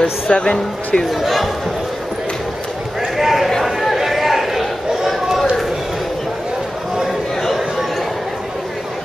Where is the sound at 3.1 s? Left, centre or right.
Centre.